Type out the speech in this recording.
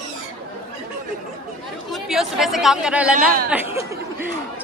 खुद पियो, सुबह से काम कर रहा है ना।